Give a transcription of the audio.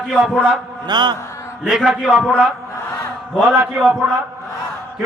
কি অপরাধ? না। লেখা কি অপরাধ? বলা কি অপরাধ?